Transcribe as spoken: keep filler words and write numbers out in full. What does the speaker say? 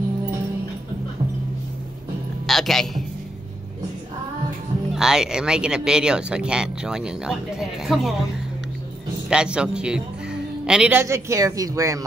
Okay. I am making a video, so I can't join you. No, Come on. That's so cute. And he doesn't care if he's wearing